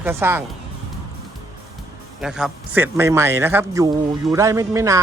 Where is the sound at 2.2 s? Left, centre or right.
Centre.